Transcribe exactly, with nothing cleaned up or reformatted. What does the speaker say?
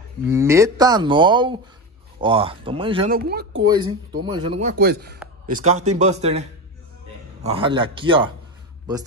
Metanol. Ó, tô manjando alguma coisa, hein? Tô manjando alguma coisa. Esse carro tem Buster, né? Tem. Olha aqui, ó.